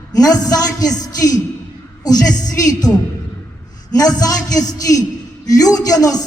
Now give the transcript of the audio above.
На захисті уже світу, на захисті людяності.